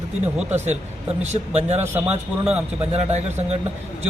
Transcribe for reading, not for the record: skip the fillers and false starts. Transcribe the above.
पद्धतीने होत असेल तर निश्चित बंजारा समाज पूर्ण, आमची बंजारा टायगर संघटना.